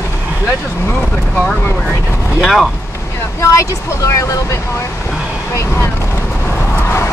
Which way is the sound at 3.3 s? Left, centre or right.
Left.